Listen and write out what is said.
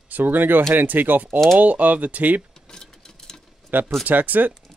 So we're going to go ahead and take off all of the tape that protects it.